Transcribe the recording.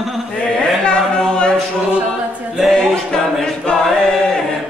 אין לנו רשות להשתמש בהם.